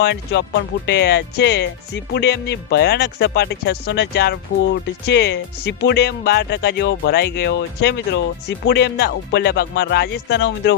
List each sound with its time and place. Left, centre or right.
0.0 s speech: left